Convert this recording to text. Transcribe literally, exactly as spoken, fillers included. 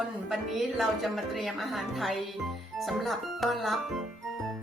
วันนี้เราจะมาเตรียมอาหารไทยสำหรับต้อนรับ